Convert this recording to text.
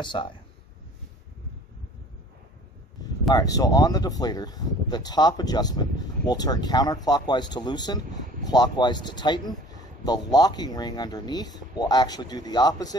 PSI. All right, so on the Deflater, the top adjustment will turn counterclockwise to loosen, clockwise to tighten. The locking ring underneath will actually do the opposite.